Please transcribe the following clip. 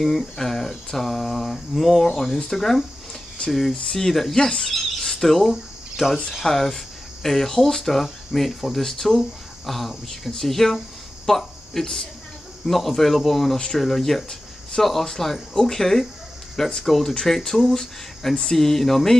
At more on Instagram to see that yes, Stihl does have a holster made for this tool, which you can see here, but it's not available in Australia yet. So I was like, okay, let's go to Trade Tools and see, you know, maybe.